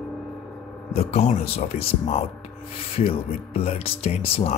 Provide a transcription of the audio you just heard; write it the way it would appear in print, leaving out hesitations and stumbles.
The corners of his mouth fill with blood-stained slime.